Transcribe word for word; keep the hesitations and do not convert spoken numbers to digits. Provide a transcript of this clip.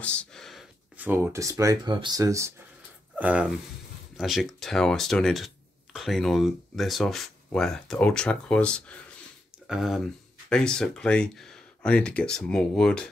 For display purposes. Um, as you can tell, I still need to clean all this off where the old track was. Um, basically, I need to get some more wood.